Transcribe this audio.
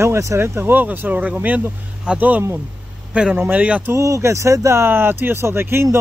Es un excelente juego que se lo recomiendo a todo el mundo. Pero no me digas tú que Zelda Tears of the Kingdom.